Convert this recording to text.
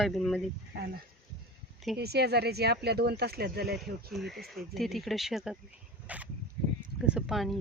सोयाबीनमध्ये. हा ना. ते हे शेजाऱ्याची आपल्या दोन तसल्याच झाल्यात, हे तसल्याच. ते तिकडे शेतात कसं पाणी.